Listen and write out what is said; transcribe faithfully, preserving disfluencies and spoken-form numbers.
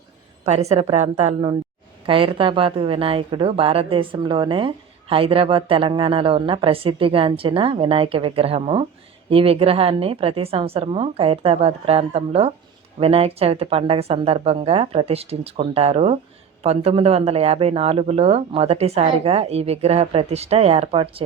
పరిసర ప్రాంతాల నుండి. ఖైరతాబాద్ వినాయకుడు భారతదేశంలోనే హైదరాబాద్ తెలంగాణలో ఉన్న ప్రసిద్ధిగాంచిన వినాయక విగ్రహము. ఈ విగ్రహాన్ని ప్రతి సంవత్సరము ఖైరతాబాద్ ప్రాంతంలో వినాయక చవితి పండగ సందర్భంగా ప్రతిష్ఠించుకుంటారు. పంతొమ్మిది వందల యాభై నాలుగులో మొదటిసారిగా ఈ విగ్రహ ప్రతిష్ట ఏర్పాటు.